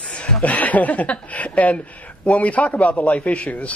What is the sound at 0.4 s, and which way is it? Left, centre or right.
A man's voice, left.